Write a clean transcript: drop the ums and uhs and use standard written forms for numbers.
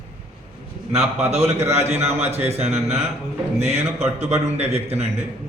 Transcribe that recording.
నా పదవులకి రాజీనామా చేశానన్నా నేను కట్టుబడి ఉండే వ్యక్తినండి.